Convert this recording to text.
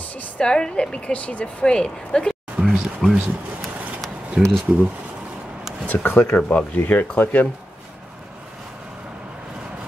She started it because she's afraid. Look at. Where is it? Where is it? There it is, boo-boo. It's a clicker bug. Do you hear it clicking?